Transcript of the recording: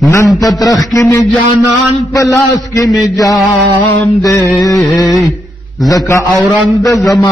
نن پترخ کې می جانان پلاس کې می جام دے، زکا اورنګ د زما۔